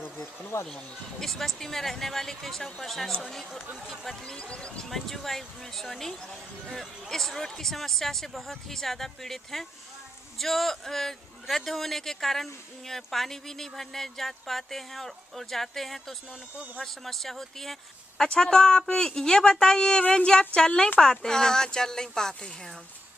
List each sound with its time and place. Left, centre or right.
0.5 s speech: left
1.2 s speech: centre
4.2 s speech: centre
4.8 s speech: centre